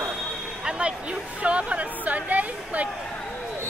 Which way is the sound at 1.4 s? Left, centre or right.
Right.